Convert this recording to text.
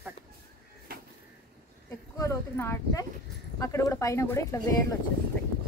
ఎక్కువ లోతుకు నాటితే అక్కడ కూడా పైన కూడా ఇట్లా వేర్లు వచ్చేస్తాయి.